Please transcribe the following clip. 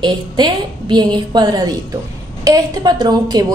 Esté bien escuadradito. Este patrón que voy